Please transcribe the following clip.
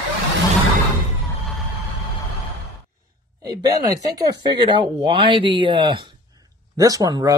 Hey Ben, I think I figured out why the this one rubs.